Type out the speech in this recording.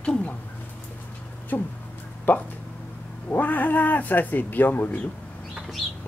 Porte. Voilà, ça c'est bien, mon loulou.